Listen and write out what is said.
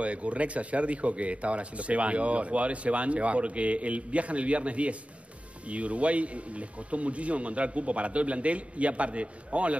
De Curnex ayer dijo que estaban haciendo Se van, los jugadores se van porque viajan el viernes 10. Y Uruguay les costó muchísimo encontrar cupo para todo el plantel. Y aparte, vamos a hablar.